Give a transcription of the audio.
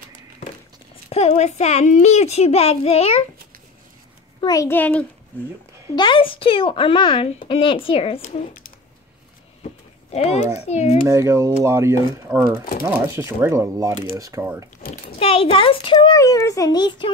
Let's put with that Mewtwo back there. Right, Daddy? Yep. Those two are mine, and that's yours. Those All right, yours. Mega Latios, or no, that's just a regular Latios card. Daddy, those two are yours, and these two